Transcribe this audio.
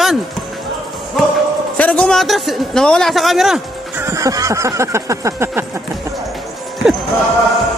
Yan. Sir, huwag umatras. Nawawala sa camera.